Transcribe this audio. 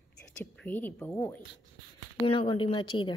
Such a pretty boy. You're not going to do much either.